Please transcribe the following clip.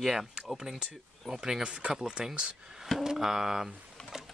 Yeah, opening a couple of things.